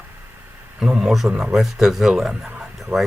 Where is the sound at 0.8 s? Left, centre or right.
Centre.